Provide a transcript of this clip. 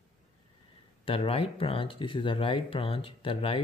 The right branch, this is the right branch, the right